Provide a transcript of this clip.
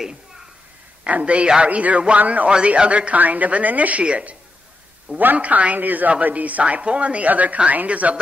And they are either one or the other kind of an initiate. One kind is of a disciple and the other kind is of the